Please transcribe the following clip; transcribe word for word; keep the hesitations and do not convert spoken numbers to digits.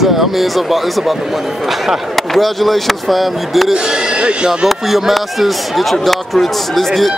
I mean, it's about it's about the money first. Congratulations, fam. You did it. Now go for your masters, get your doctorates. Let's get.